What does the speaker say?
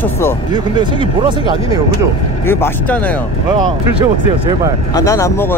쳤어. 얘 근데 색이 보라색이 아니네요, 그죠? 얘 맛있잖아요. 아, 드셔보세요 제발. 아, 난 안 먹어요.